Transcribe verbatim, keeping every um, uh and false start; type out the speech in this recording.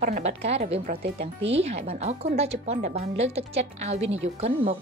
ប្រតិបត្តិការរវាងប្រទេសទាំងពីរ ហើយបានអរគុណដល់ជប៉ុនដែលបានលើកទឹកចិត្តឲ្យវិនិយោគិនមក។